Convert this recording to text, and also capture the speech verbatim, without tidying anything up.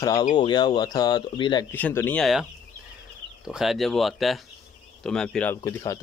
ख़राब हो गया हुआ था, तो अभी इलेक्ट्रिशियन तो नहीं आया, तो खैर जब वो आता है तो मैं फिर आपको दिखाता हूँ।